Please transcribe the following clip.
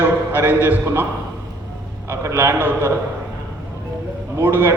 Arrange చేసుకున్నాం. అక్కడ land అవుతారు. 3 గంటల.